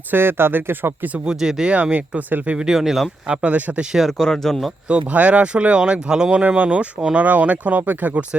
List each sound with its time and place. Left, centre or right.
0.1 s speech: right
1.1 s speech: centre
1.7 s speech: right; by 3.1 s centre
3.2 s speech: centre
4.2 s speech: centre
4.9 s speech: right